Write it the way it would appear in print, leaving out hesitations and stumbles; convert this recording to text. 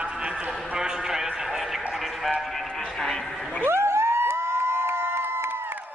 Continental first transatlantic Quidditch match in history.